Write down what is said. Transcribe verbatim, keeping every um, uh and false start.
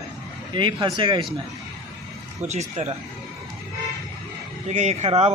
यही फंसेगा इसमें कुछ इस तरह, ठीक है। ये ख़राब।